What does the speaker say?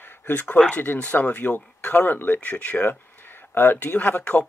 Who's quoted in some of your current literature. Do you have a copy?